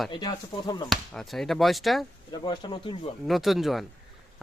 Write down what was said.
এটা হচ্ছে প্রথম নাম্বার। আচ্ছা, এটা বয়সটা? এটা বয়সটা নতুন জোয়ান। নতুন জোয়ান।